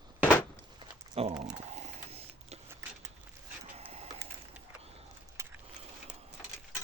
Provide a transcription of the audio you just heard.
O.